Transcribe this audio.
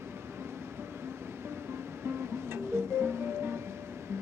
(no speech)